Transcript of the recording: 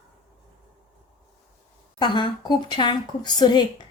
पहा, खूप छान, खूप सुरेख.